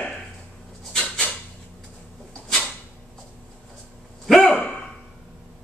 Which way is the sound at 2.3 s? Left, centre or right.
Centre.